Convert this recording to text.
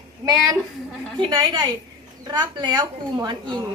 แมนที่ไหนได้รับแล้วครูหมอนอิง